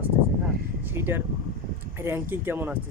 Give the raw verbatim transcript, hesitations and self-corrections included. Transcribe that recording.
আসতেছে, হ্যাঁ, সেইটার র্যাঙ্কিং কেমন আসতেছে।